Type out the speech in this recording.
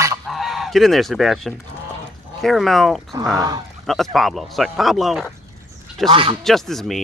Get in there, Sebastian. Caramel, come on. Oh, that's Pablo. Sorry, Pablo. Just as mean.